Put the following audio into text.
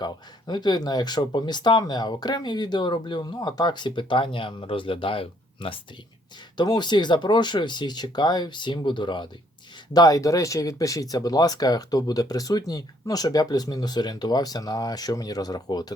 Ну, відповідно, якщо по містам, я окремі відео роблю, ну а так всі питання розглядаю на стрімі. Тому всіх запрошую, всіх чекаю, всім буду радий. Да, і до речі, відпишіться, будь ласка, хто буде присутній, ну, щоб я плюс-мінус орієнтувався, на що мені розраховувати.